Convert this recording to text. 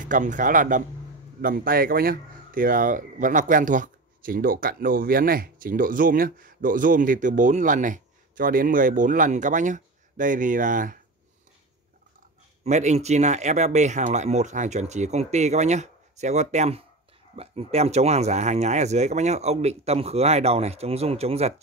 Cầm khá là đầm đầm tay các bác nhé. Thì là vẫn là quen thuộc. Chỉnh độ cận độ viễn này, chỉnh độ zoom nhé. Độ zoom thì từ 4 lần này cho đến 14 lần các bác nhé. Đây thì là Made in China FFB, hàng loại 1, hàng chuẩn chỉ công ty các bác nhé. Sẽ có tem tem chống hàng giả hàng nhái ở dưới các bác nhé. Ốc định tâm khứa hai đầu này, chống rung chống giật.